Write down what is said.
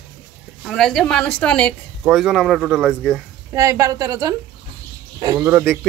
আমরা আজকে মানুষ তো অনেক। কয়জন আমরা টোটাল আজকে? প্রায় 12-13 জন। বন্ধুরা দেখতে।